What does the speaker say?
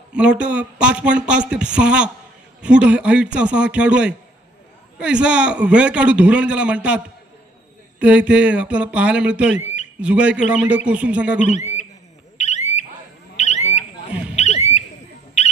मला वाटतं 5.5 ते 6 फूट हाईटचा असा हा खेळाडू आहे. काहीसा वेळ काढू धोरण ज्याला म्हणतात ते इथे आपल्याला पाहायला मिळतंय जुगाई क्रीडा मंडळ कोसुंब संघाकडून.